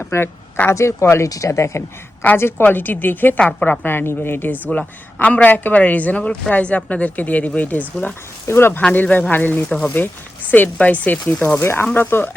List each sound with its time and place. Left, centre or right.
0.1 s a sound: left
0.7 s speech: left
2.4 s a woman's voice: left
3.4 s a woman's voice: centre
3.8 s speech: left
4.6 s a woman's voice: centre
8.4 s speech: left
8.8 s a woman's voice: centre
9.6 s speech: centre
9.9 s a woman's voice: left
11.6 s a woman's voice: left